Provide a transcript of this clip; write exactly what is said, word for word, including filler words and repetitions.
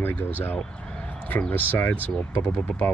Only goes out from this side, so we'll blah, blah, blah, blah, blah.